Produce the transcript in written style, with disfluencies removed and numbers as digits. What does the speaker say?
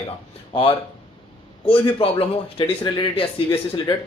और कोई भी प्रॉब्लम हो स्टडी से रिलेटेड या सीबीएसई से रिलेटेड।